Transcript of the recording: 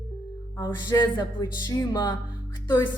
А вже за плечима хтось.